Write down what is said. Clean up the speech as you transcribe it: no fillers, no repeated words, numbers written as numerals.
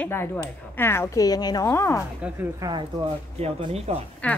ได้ด้วยครับ โอเคยังไงเนาะ ก็คือคลายตัวเกลียวตัวนี้ก่อน